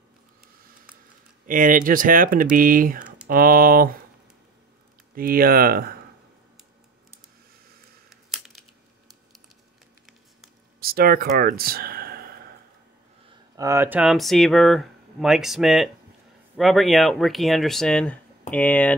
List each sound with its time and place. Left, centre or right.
1.5 s speech: right
5.1 s speech: right
8.1 s a sound: centre
10.8 s speech: right
13.6 s speech: centre